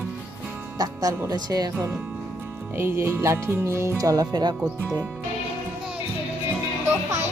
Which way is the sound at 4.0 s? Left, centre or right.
Right.